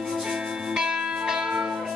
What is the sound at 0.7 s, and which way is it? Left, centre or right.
Music, centre.